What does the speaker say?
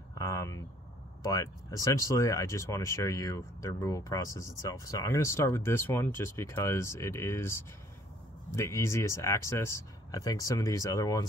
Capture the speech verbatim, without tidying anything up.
Um, but essentially, I just want to show you the removal process itself. So I'm gonna start with this one just because it is the easiest access. I think some of these other ones